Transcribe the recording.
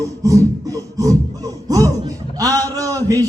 আরোহী।